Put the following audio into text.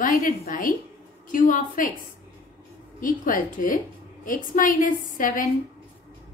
Divided by q of x equal to x minus 7.